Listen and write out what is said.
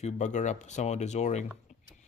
You bugger up some of the XORing.